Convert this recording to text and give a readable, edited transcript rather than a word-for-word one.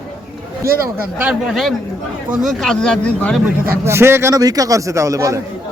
দিয়ে দেবো কেন? তার বসে কোনো কাজ যাচ্ছে, ঘরে বসে থাকবে। সে কেন ভিক্ষা করছে তাহলে বলেন?